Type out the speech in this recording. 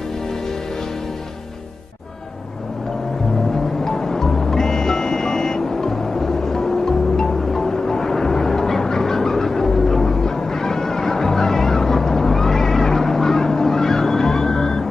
(no speech)